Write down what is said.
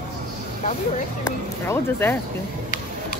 Don't be rushing me. I was just asking.